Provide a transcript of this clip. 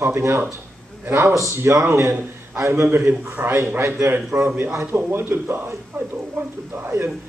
Popping out. And I was young, and I remember him crying right there in front of me, "I don't want to die. I don't want to die." And